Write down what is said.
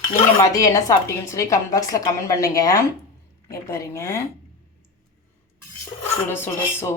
நீங்கள் மதியம் என்ன சாப்பிட்டீங்கன்னு சொல்லி கமெண்ட் பாக்ஸில் கமெண்ட் பண்ணுங்கள். இங்கே பாருங்க, சுட சுட.